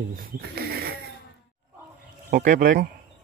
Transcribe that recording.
Oke, Bleng.